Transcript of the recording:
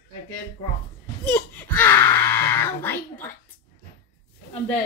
I can't crawl. Ah, my butt. I'm dead.